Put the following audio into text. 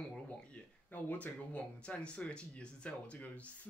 我的网页。那我整个网站设计也是在我这个四。